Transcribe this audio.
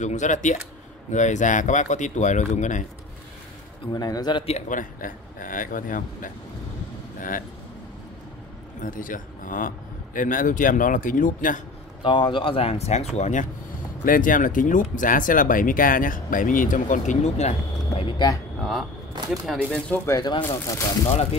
Dùng rất là tiện. Người già các bác có tí tuổi rồi dùng cái này. Dùng cái này nó rất là tiện các bác này. Đây, đấy các bác thấy không? Đây. Đấy. Thấy chưa? Đó. Lên mã giúp cho em đó là kính lúp nhá. To rõ ràng sáng sủa nhá. Lên cho em là kính lúp, giá sẽ là 70k nhá. 70.000 cho một con kính lúp như này, 70k. Đó. Tiếp theo thì bên shop về cho bác dòng sản phẩm đó là cái.